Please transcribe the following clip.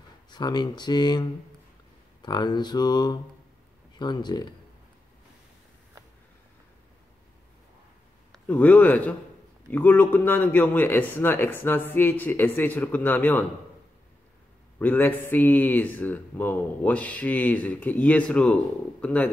3인칭 단수 현재. 외워야죠. 이걸로 끝나는 경우에 s나 x나 ch, sh로 끝나면 relaxes, 뭐 washes 이렇게 es로 끝나야.